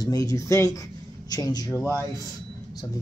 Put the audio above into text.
Made you think, changed your life, something.